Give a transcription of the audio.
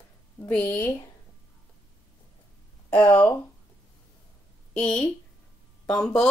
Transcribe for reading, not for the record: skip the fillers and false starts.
B L E, Bumble.